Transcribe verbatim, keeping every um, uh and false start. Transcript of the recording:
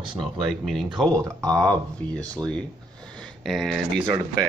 Snowflake meaning cold, obviously. And these are the